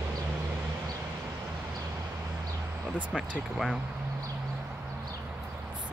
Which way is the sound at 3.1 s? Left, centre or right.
Centre.